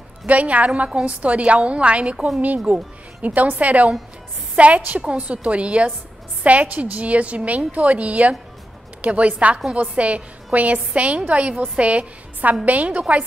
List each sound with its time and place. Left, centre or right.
0.3 s a woman's voice: right
2.1 s speech: centre
2.4 s a woman's voice: right